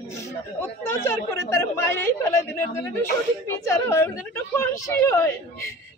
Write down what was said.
অত্যাচার করে তার মাইরেই ফেলাই দিলেন, যেন একটা সঠিক বিচার হয়, ওর যেন একটা ফাঁসি হয়।